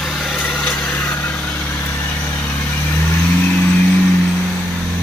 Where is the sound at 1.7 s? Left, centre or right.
Left.